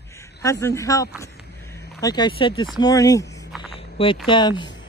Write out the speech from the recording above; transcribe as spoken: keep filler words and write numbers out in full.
Hasn't helped. Like I said this morning with um,